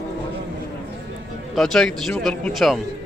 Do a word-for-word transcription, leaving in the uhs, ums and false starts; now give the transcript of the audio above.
Kaça gitti şimdi, kırk buçuğa mı?